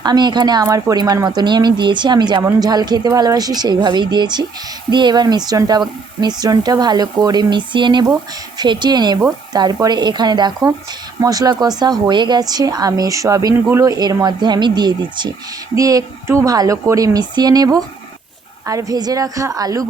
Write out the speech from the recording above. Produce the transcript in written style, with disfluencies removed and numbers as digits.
আমি এখানে আমার পরিমাণ মতো নিয়ে আমি দিয়েছি। আমি যেমন ঝাল খেতে ভালোবাসি সেইভাবেই দিয়েছি। দিয়ে এবার মিশ্রণটা ভালো করে মিশিয়ে নেব, ফেটিয়ে নেব। তারপরে এখানে দেখো মশলা কষা হয়ে গেছে। আমি সয়াবিনগুলো এর মধ্যে আমি দিয়ে দিচ্ছি। দিয়ে একটু ভালো করে মিশিয়ে নেব। আর ভেজে রাখা আলু।